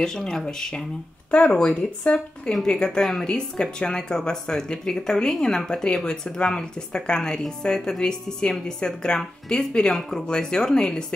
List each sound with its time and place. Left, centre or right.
0.0 s speech: centre; by 2.1 s left
2.6 s speech: centre
3.3 s speech: centre